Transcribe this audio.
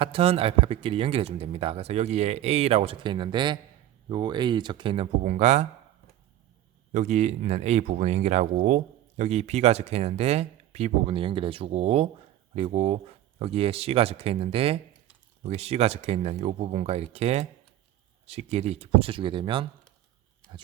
같은 알파벳끼리 연결해 주면 됩니다. 그래서 여기에 A라고 적혀 있는데 요 A 적혀 있는 부분과 여기 있는 A 부분을 연결하고, 여기 B가 적혀 있는데 B 부분을 연결해 주고, 그리고 여기에 C가 적혀 있는데 여기 C가 적혀 있는 요 부분과 이렇게 C끼리 이렇게 붙여주게 되면.